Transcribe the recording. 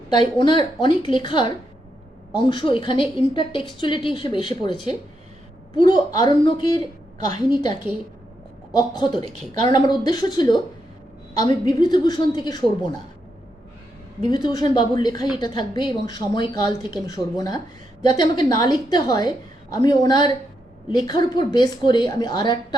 তাই ওনার অনেক লেখার অংশ এখানে ইন্টারটেক্সচুয়ালিটি হিসেবে এসে পড়েছে, পুরো আরণ্যকের কাহিনীটাকে অক্ষত রেখে। কারণ আমার উদ্দেশ্য ছিল আমি বিভূতিভূষণ থেকে সরব না, বিভূতিভূষণ বাবুর লেখাই এটা থাকবে এবং সময়কাল থেকে আমি সরব না, যাতে আমাকে না লিখতে হয়। আমি ওনার লেখার উপর বেস করে আমি আর একটা।